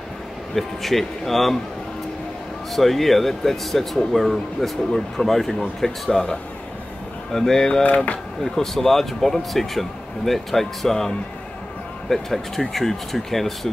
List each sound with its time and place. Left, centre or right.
0.6 s speech: centre
2.7 s speech: centre
7.3 s speech: centre
7.8 s speech: left
8.5 s speech: centre